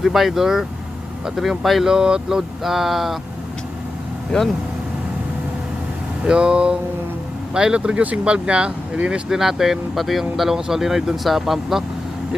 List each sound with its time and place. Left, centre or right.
0.0 s speech: centre
1.9 s speech: centre
2.6 s speech: centre
6.2 s speech: right
9.3 s speech: centre